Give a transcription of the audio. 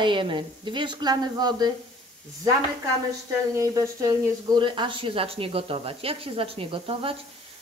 Dajemy dwie szklane wody, zamykamy szczelnie i bezczelnie z góry, aż się zacznie gotować. Jak się zacznie gotować,